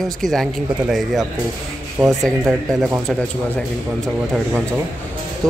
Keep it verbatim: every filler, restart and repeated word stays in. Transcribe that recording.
उसकी रैंकिंग पता लगेगी आपको, first, second, third, पहला कौन सा टच हुआ, सेकंड कौन सा हुआ, थर्ड कौन सा हुआ। तो।